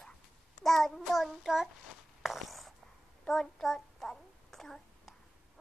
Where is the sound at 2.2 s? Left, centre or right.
Centre.